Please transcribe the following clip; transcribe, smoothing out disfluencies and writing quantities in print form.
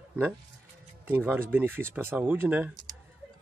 Né? Tem vários benefícios para a saúde, né?